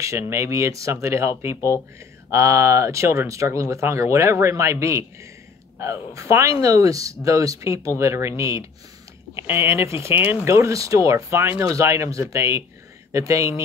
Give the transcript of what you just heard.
Maybe it's something to help people, children struggling with hunger, whatever it might be. Find those people that are in need. And if you can, go to the store, find those items that they need.